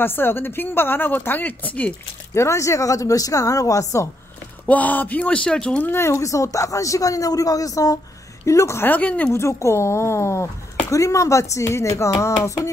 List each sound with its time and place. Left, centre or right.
0.0 s speech: left
2.3 s a woman's voice: left
4.6 s speech: left
5.9 s a woman's voice: left
8.5 s a woman's voice: left
8.8 s speech: left
9.3 s a woman's voice: left